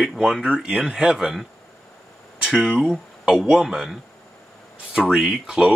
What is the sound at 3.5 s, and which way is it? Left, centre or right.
Speech, centre.